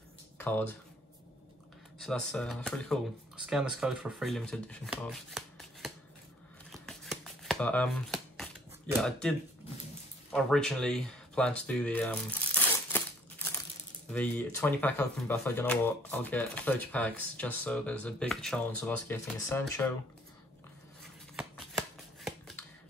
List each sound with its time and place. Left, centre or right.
0.4 s speech: centre
2.0 s speech: centre
6.7 s shuffling cards: centre
10.3 s a sound: centre
14.1 s speech: centre
21.4 s shuffling cards: centre